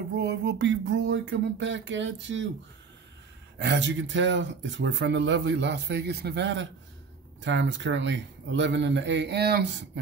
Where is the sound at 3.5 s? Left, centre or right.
Right.